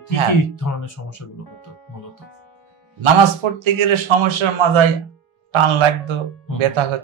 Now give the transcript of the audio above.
কি কি ধরনের সমস্যাগুলো হতো মূলত? নামাজ পড়তে গেলে সমস্যার মাজায় টান লাগতো, ব্যথা।